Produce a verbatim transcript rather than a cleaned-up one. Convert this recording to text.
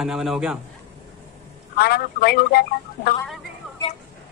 खाना वाना हो गया? खाना तो सुबह ही हो गया था, दोबारा से ही हो गया।